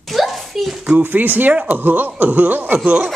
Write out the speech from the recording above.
Goofy. Goofy's here.